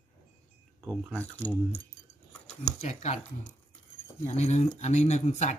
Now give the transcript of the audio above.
កុំខ្លាឃ្មុំ ចេះកាត់អានេះនៅក្នុងសាច់។